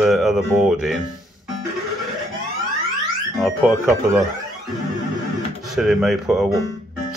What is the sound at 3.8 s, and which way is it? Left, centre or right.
Speech, centre.